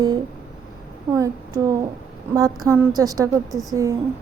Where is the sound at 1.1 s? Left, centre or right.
Centre.